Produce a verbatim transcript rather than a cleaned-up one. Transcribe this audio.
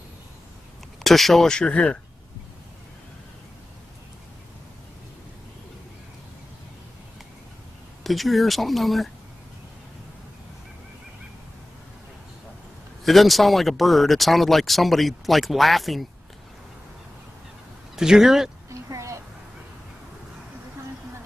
To show us you're here. Did you hear something down there? It didn't sound like a bird. It sounded like somebody like laughing. Did you hear it? I heard it. Is it coming from the